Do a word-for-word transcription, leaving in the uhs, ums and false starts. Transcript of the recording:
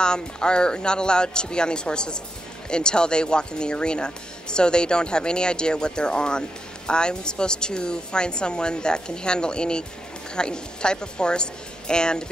Um, are not allowed to be on these horses until they walk in the arena, so they don't have any idea what they're on. I'm supposed to find someone that can handle any kind, type of horse and